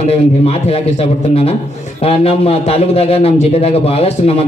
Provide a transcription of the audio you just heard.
ಅಂದ್ರೆ ಒಂದು ಮಾತು ಹೇಳಕ್ ಇಷ್ಟಪಡ್ತೀನಿ ನಾನು. ನಮ್ಮ ತಾಲೂಕದಾಗ, ನಮ್ಮ ಜಿಲ್ಲೆದಾಗ ಬಹಳಷ್ಟು ನಮ್ಮ.